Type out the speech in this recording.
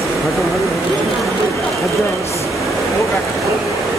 हटो हटो।